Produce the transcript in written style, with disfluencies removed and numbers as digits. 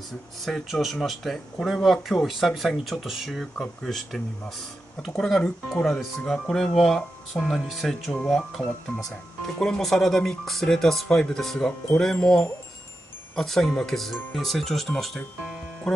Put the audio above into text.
成長しまして、これは今日久々にちょっと収穫してみます。あとこれがルッコラですが、これはそんなに成長は変わってません。でこれもサラダミックスレタス5ですが、これも暑さに負けず成長してまして、これ